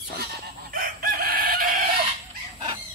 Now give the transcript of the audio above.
Something.